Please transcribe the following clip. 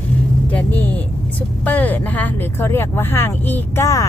จะนี่ซุปเปอร์นะคะ หรือเขาเรียกว่าห้างอีก้า